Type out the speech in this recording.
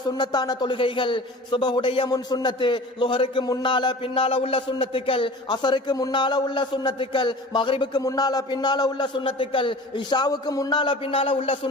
சுன்னத்தான தொழுகைகள், சுபஹுடைய முன் சுன்னத்து, லுஹருக்கு முன்னால பின்னால உள்ள சுன்னத்துக்கள், அசருக்கு முன்னால உள்ள சுன்னத்துக்கள், மக்ரிபுக்கு முன்னால பின்னால உள்ள சுன்னத்துக்கள், இஷாவுக்கு முன்னால பின்னால உள்ள.